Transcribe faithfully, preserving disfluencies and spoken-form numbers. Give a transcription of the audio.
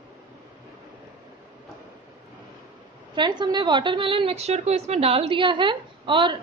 Friends, हमने watermelon mixture को इसमें डाल दिया है और।